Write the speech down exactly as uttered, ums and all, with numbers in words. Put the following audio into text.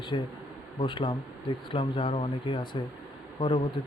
এসে বসলাম, দেখলাম যে আরও অনেকেই আছে। পরবর্তীতে।